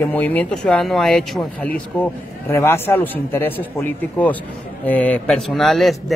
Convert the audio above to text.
Que Movimiento Ciudadano ha hecho en Jalisco rebasa los intereses políticos personales de